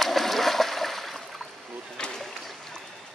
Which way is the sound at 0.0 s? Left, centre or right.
Centre.